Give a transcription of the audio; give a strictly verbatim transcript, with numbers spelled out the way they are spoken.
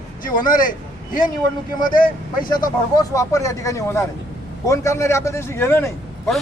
जी होणार आहे, ही निवडणुकीमध्ये पैशाचा भरघोस वापर या ठिकाणी होणार आहे. कोण करणार आहे आपल्या त्याशी घेणं नाही, परंतु.